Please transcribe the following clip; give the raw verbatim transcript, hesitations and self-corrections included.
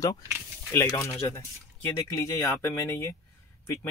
तो light on हो जाता है। ये देख लीजिए, यहाँ पे मैंने ये फिटमेंट।